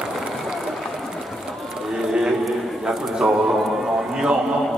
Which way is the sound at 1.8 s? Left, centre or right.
Centre.